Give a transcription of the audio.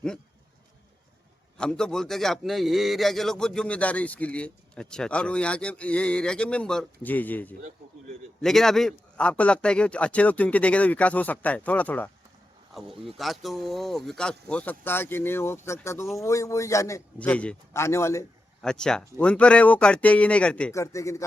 हम तो बोलते हैं कि अपने ये एरिया के लोग बहुत जिम्मेदार है इसके लिए। और वो यहाँ के ये एरिया के मेंबर। जी, लेकिन अभी आपको लगता है कि अच्छे लोग चुन के देंगे तो विकास हो सकता है थोड़ा थोड़ा? अब विकास तो वो विकास हो सकता है कि नहीं हो सकता, तो वो वही वही जाने आने वाले। अच्छा, उन पर है, वो करते ही नहीं करते। करते कि नहीं।